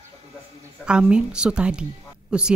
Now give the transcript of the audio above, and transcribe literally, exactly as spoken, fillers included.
Amin Sutadi, usia